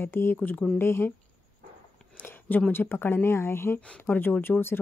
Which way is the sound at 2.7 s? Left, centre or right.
Left.